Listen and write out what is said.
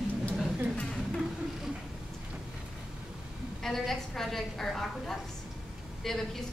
And their next project are aqueducts. They have a piece